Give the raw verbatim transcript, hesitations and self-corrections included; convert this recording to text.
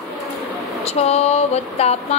છ વત્તા.